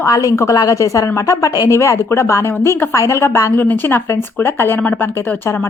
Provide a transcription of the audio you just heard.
వాళ్ళు ఇంకొకలాగా చేశారనమాట. But anyway అది కూడా బాగానే ఉంది. ఇంకా ఫైనల్ గా బెంగళూరు నుంచి నా ఫ్రెండ్స్ కూడా కళ్యాణ మండపానికి అయితే వచ్చారనమాట.